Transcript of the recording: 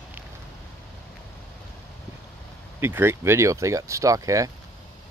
Be a great video if they got stuck, eh?